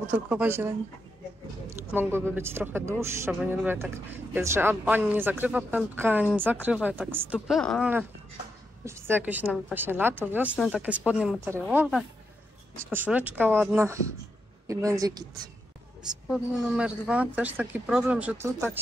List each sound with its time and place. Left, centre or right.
0.1 s a woman's voice: centre